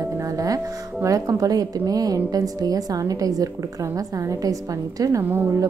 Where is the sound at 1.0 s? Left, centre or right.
Right.